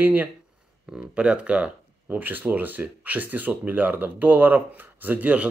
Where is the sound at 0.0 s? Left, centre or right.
Right.